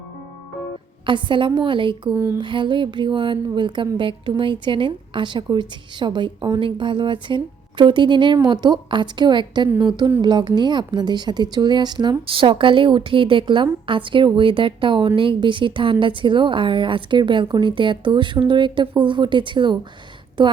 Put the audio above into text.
আসসালামু আলাইকুম, hello everyone, welcome back to my channel. আশা করছি সবাই অনেক ভালো আছেন। প্রতিদিনের মতো আজকেও একটা নতুন ব্লগ নিয়ে আপনাদের সাথে চলে আসলাম। সকালে উঠেই দেখলাম আজকের ওয়েদারটা অনেক বেশি ঠান্ডা ছিল, আর আজকের ব্যালকনিতে এত সুন্দর একটা ফুল ফুটেছিল। তো।